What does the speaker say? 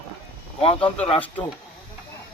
গণতন্ত্র রাষ্ট্র।